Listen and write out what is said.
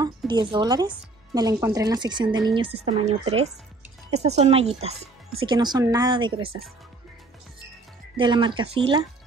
10 dólares. Me la encontré en la sección de niños, es tamaño 3. Estas son mallitas, así que no son nada de gruesas. De la marca Fila.